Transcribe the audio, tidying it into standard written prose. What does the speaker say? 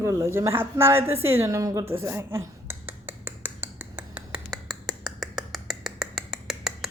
করলো যে আমি হাত নাড়াইতেছি, এই জন্য এমন করতেছে।